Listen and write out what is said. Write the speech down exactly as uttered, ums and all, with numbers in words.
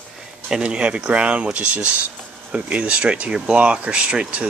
And then you have your ground, which is just hooked either straight to your block or straight to